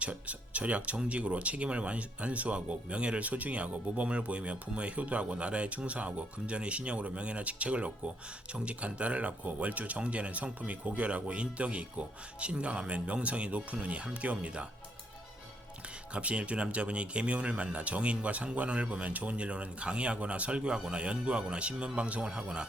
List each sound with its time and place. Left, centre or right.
0.0 s speech: right
3.2 s speech: right
16.1 s speech: right